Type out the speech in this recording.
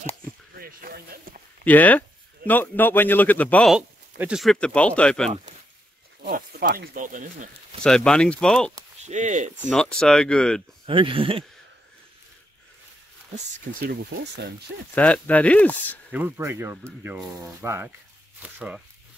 Reassuring then. Yeah? Not when you look at the bolt. It just ripped the bolt open. Oh, fuck. Bunnings bolt then, isn't it? So Bunnings bolt. Shit. Not so good. Okay. That's considerable force then. Shit. That is. It will break your back, for sure.